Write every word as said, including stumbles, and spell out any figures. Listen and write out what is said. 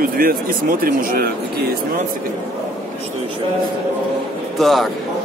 Две, и смотрим уже, какие есть нюансы, что еще есть. Так.